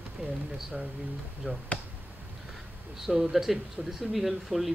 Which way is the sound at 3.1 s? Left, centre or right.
Centre.